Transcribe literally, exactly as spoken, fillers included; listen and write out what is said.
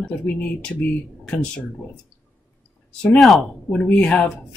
that we need to be concerned with. So now, when we have